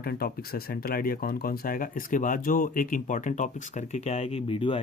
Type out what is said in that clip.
Topics है, central idea कौन कौन सा आएगा। इसके बाद जो एक इंपॉर्टेंट टॉपिक्स करके क्या आएगी वीडियो।